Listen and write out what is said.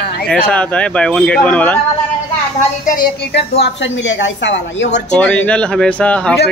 ऐसा आता है by one get one वाला। वाला रहेगा आधा लीटर, 1 लीटर, दो ऑप्शन मिलेगा ऐसा वाला। ये ओरिजिनल हमेशा हाफ।